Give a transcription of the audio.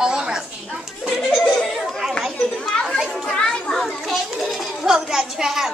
All around. I like it. Whoa, that trap.